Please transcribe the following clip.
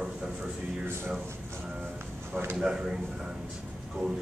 Worked with them for a few years now, providing lettering and gold.